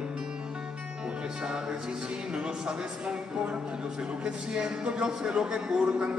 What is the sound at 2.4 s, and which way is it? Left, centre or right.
A man's voice, right.